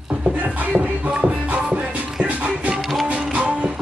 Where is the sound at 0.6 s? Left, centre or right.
Right.